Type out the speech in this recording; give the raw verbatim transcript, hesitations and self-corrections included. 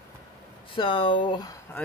So,